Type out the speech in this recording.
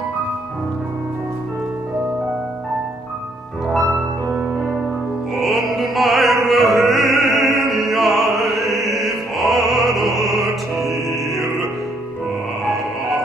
Ond mae'r hen iaith yn y tir.